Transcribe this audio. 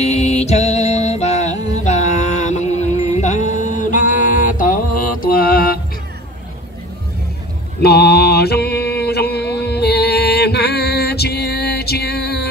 Chơ bà măng đa na tao tua nọ rong rong na chia chia.